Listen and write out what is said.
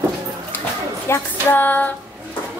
약속.